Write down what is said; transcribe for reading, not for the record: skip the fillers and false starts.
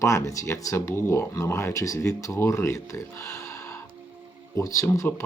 Пам'яті, як це було, намагаючись відтворити. У цьому випадку.